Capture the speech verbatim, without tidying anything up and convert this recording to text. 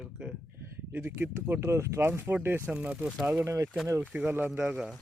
ಅದಕ್ಕೆ ಇದು ಕಿತ್ತು ಕೊಟ್ಟರೆ ಟ್ರಾನ್ಸ್ಪೋರ್ಟೇಷನ್ ಅಥವಾ ಸಾಗಣೆ ವೆಚ್ಚನೇ ಅವ್ರಿಗೆ ಸಿಗಲ್ಲ ಅಂದಾಗ.